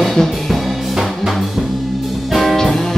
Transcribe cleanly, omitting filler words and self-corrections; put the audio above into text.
(no speech)